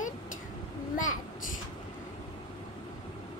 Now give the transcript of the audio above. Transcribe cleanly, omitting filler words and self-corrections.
Match.